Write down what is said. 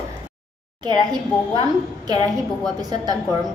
কেৰাহী বহুৱাম। কেৰাহী বহুৱাৰ পিছত তাক গৰম।